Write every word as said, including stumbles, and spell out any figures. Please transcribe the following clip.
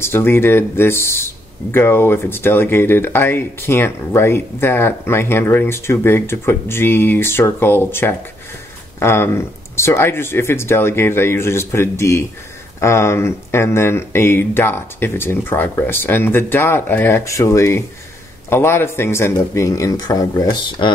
Deleted, this go if it's delegated. I can't write that. My handwriting's too big to put G, circle, check. Um, so I just, if it's delegated, I usually just put a D. Um, and then a dot if it's in progress. And the dot, I actually, a lot of things end up being in progress. Um,